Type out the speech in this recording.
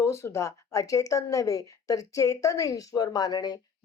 तो सुद्धा अचेतन नव्हे तर चेतन ईश्वर मानणे.